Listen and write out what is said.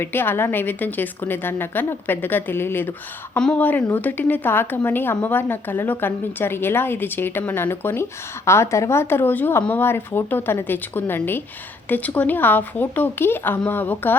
పెట్టి అలా నైవేద్యం చేసుకునేదాన్నాక నాకు పెద్దగా తెలియలేదు. అమ్మవారి నుదుటిని తాకమని అమ్మవారు నా కలలో కనిపించారు. ఎలా ఇది చేయటం అని అనుకొని ఆ తర్వాత రోజు అమ్మవారి ఫోటో తను తెచ్చుకుందండి. తెచ్చుకొని ఆ ఫోటోకి ఒక.